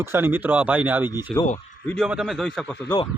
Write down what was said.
નુકસાની મિત્રો આ ભાઈને આવી ગઈ છે. જો વિડીયોમાં તમે જોઈ શકો છો. જો.